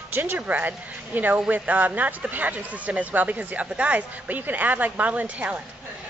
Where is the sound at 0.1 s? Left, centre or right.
Right.